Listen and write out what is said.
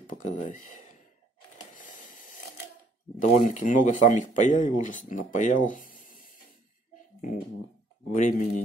Показать. Довольно-таки много сам их паяю, уже напаял. Ну, времени.